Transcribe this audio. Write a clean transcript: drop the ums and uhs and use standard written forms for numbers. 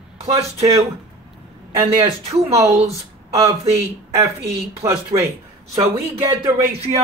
plus 2, and there's 2 moles of the Fe plus 3. So we get the ratio.